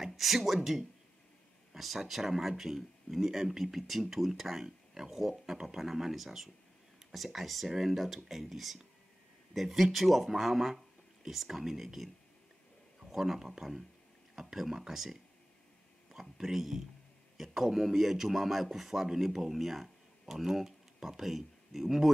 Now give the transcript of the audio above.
Magye wadi, masakyera m'adwen, me ne NPP tintontan. Ɛhɔ na papa no ama ne nsa so. Ɔsɛ, "I surrender to NDC. The victory of Mahama is coming again." Ɛhɔ na papa no apɛ mu aka sɛ wabrɛ yie. Yɛka ɔmo a ɔmo yɛ adwuma ama Akufo Addo ne Bawumia a, ɔno papa yi de mbo.